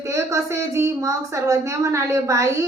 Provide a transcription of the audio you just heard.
ते कसे जी? मग सर्वज्ञ म्हणाले, बाई.